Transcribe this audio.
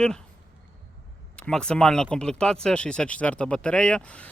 Максимальна комплектація, 64 батарея.